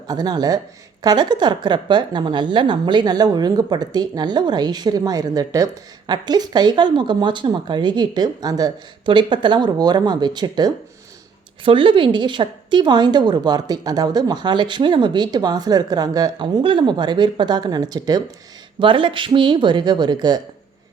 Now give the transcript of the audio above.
அதனால் கதவு திறக்கிறப்ப நம்ம நல்லா நம்மளே நல்லா ஒழுங்குபடுத்தி நல்ல ஒரு ஐஸ்வர்யமாக இருந்துட்டு அட்லீஸ்ட் கை கால் முகமாச்சும் நம்ம கழுகிட்டு அந்த துடைப்பத்தெல்லாம் ஒரு ஓரமாக வச்சுட்டு சொல்ல வேண்டிய சக்தி வாய்ந்த ஒரு வார்த்தை, அதாவது மகாலட்சுமி நம்ம வீட்டு வாசலில் இருக்கிறாங்க, அவங்கள நம்ம வரவேற்பதாக நினச்சிட்டு வரலட்சுமியே வருக வருக.